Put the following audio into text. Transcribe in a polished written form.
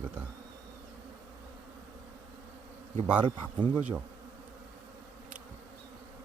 거다. 이게 말을 바꾼 거죠.